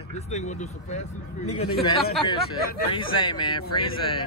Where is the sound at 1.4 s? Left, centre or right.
Left.